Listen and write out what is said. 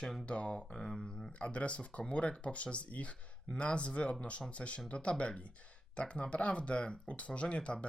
Się do adresów komórek poprzez ich nazwy odnoszące się do tabeli. Tak naprawdę utworzenie tabeli.